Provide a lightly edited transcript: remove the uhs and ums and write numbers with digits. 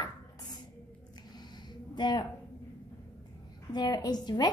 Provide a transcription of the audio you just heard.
There is red.